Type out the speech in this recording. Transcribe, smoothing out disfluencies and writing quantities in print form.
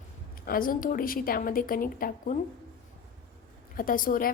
अजून थोडीशी त्यामध्ये कणिक टाकून आता सोऱ्या.